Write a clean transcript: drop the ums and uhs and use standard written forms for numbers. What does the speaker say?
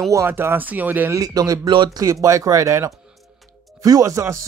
Water and see how they lick down a blood clip bike rider, you know. Viewers and